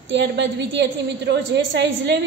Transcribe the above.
ત્યારબાદ વિદ્યાર્થી મિત્રો, જે સાઇઝ લેવી